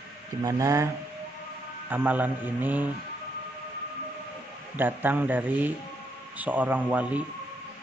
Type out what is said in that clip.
Di mana amalan ini datang dari seorang wali.